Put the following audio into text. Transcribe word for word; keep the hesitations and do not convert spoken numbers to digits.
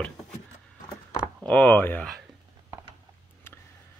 Oh yeah.